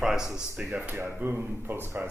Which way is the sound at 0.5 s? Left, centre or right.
Right.